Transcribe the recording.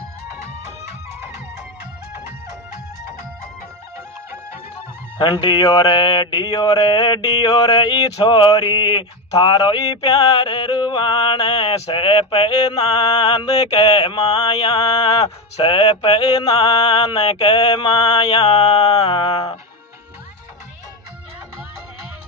Deo रे deo रे deo रे ई छोरी थारो ई प्यार रुवाण से पे नान के माया, से पे नान के माया।